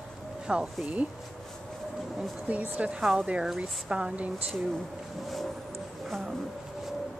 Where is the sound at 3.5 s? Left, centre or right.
Centre.